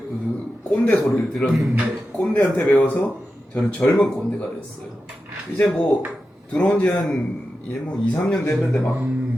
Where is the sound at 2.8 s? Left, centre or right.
Centre.